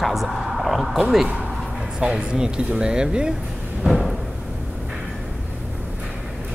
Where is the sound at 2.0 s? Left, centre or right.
Centre.